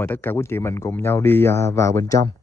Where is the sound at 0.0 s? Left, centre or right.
Centre.